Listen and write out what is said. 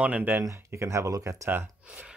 And then you can have a look at.